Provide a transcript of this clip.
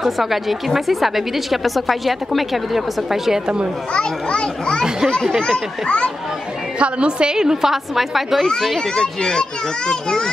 Com salgadinho aqui, mas vocês sabem, a vida de que a pessoa que faz dieta, como é que é a vida de uma pessoa que faz dieta, amor? Fala, não sei, não faço mais, faz 2 dias. Não sei o que é dieta, já tô 2